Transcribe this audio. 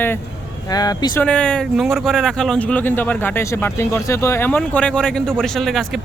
পিছনে নোঙর করে রাখা লঞ্চগুলো কিন্তু আবার ঘাটে এসে বার্থিং করছে। তো এমন করে করে কিন্তু বরিশাল থেকে আজকে।